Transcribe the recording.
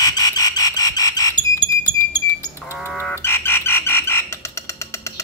(no speech)